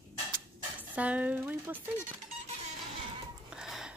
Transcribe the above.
So we will see.